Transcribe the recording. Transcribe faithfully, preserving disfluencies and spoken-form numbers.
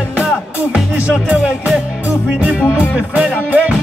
Là, nous venons chanter reggae, nous venons pour nous faire la paix.